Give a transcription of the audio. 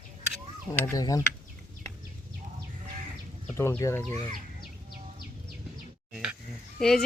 এই দেখেন কত উল্টিয়ে রাখি। এই যে।